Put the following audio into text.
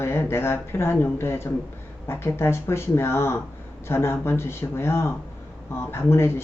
내가 필요한 용도에 좀 맞겠다 싶으시면 전화 한번 주시고요. 방문해.